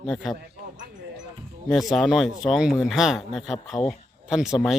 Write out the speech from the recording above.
นะครับ แม่สาวน้อย25,000นะครับ เขาท่านสมัย